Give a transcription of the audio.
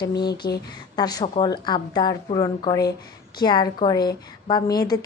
মেয়েকে তার সকল আবদার পূরণ করে, কেয়ার করে বা মেয়েদের।